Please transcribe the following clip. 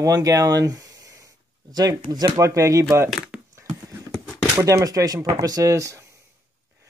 1 gallon Ziploc baggie, but for demonstration purposes,